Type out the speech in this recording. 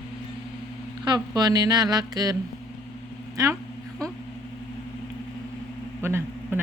ครอบครัวนี้น่ารักเกิน เอ้า เอ้า พุ้นน่ะ พุ้นน่ะ